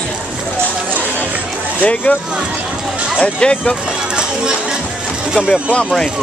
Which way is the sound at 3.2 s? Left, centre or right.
Centre.